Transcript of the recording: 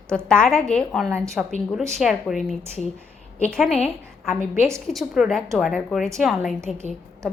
তো তার আগে অনলাইন শপিংগুলো শেয়ার করে নিচ্ছি। এখানে আমি বেশ কিছু প্রোডাক্ট অর্ডার করেছি অনলাইন থেকে। তো।